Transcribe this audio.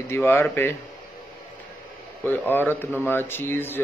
दीवार पे कोई औरत नुमा चीज़ जो।